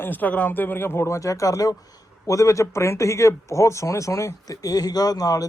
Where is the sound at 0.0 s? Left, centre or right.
Left.